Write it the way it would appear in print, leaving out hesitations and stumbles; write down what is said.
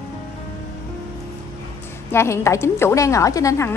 Nhà hiện tại chính chủ đang ở cho nên Hằng.